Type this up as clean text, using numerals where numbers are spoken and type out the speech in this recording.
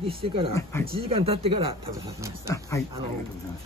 してから1時間経ってから食べさせました。はい、ありがとうございます。